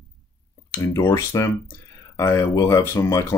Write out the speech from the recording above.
endorse them. I will have some of my